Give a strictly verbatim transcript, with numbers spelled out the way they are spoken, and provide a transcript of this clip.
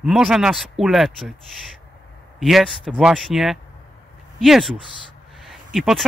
Może nas uleczyć, jest właśnie Jezus. I potrzeba